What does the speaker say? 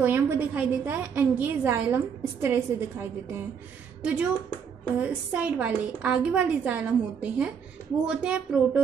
Phloem को दिखाई देता है एंड ये जाइलम इस तरह से दिखाई देते हैं। तो जो इस साइड वाले आगे वाले जाइलम होते हैं वो होते हैं।